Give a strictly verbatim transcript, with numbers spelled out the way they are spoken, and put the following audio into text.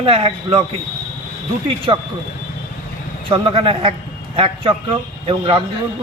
এক ব্লকে দুটি চক্র, চন্দ্রকোনা এক এক চক্র এবং রামজীবনপুর।